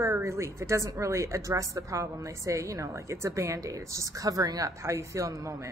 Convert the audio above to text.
Relief. It doesn't really address the problem. They say, you know, like it's a Band-Aid. It's just covering up how you feel in the moment.